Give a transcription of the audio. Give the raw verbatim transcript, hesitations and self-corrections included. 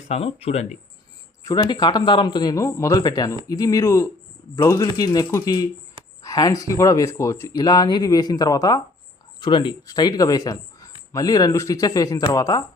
వేస్తాను చూడండి. చూడండి, కాటన్ దారంతో నేను మొదలు పెట్టాను. ఇది మీరు బ్లౌజులకి, నెక్కుకి, హ్యాండ్స్కి కూడా వేసుకోవచ్చు. ఇలా అనేది వేసిన తర్వాత చూడండి, స్ట్రైట్గా వేశాను. మళ్ళీ రెండు స్టిచెస్ వేసిన తర్వాత.